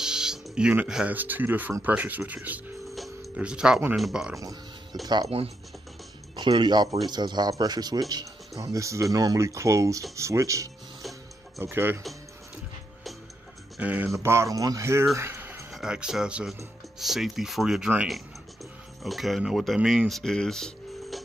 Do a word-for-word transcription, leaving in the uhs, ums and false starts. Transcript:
Unit has two different pressure switches. There's the top one and the bottom one. The top one clearly operates as a high pressure switch. Um, this is a normally closed switch, okay? And the bottom one here acts as a safety for your drain. Okay, now what that means is